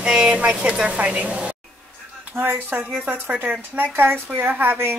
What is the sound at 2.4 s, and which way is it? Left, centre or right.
Speech, right.